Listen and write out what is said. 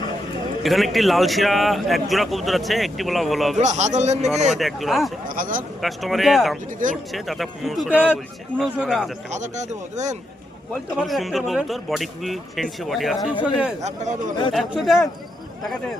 এখানে একটি লাল শিরা এক জোড়া কবুতর আছে, একটি বলা ভালো হবে। নর্মাদি এক জোড়া আছে। কাস্টমারের দাম করছে দাদা 1500 টাকা বলছে, 1500 টাকা। 1000 টাকা বলছে। খুব সুন্দর কবুতর, বডি খুবই ফেন্সি বডি আছে। 100 দেন, টাকা দেন।